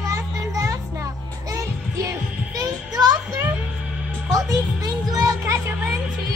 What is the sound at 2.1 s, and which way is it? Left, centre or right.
Music, right.